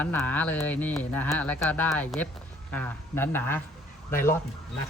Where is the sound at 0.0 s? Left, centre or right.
Centre.